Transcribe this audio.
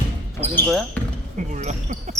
젖은 거야? 몰라.